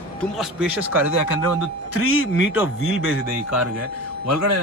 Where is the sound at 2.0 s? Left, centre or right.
Left.